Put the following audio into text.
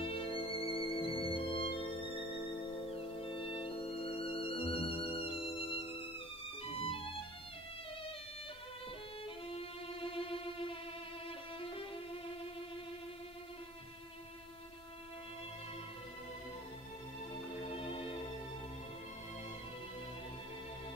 (no speech)